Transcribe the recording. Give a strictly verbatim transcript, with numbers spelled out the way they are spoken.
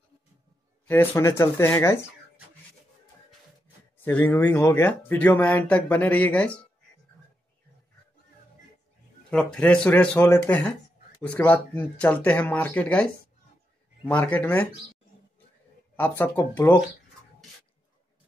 Fresh होने चलते हैं guys. Shaving waving हो गया, वीडियो में एंड तक बने रहिए गाइस। थोड़ा फ्रेश व्रेश हो लेते हैं, उसके बाद चलते हैं market guys. Market में आप सबको ब्लॉग।